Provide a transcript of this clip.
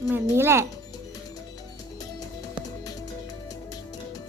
แบบนี้แหละ